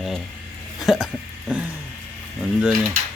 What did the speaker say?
완전히.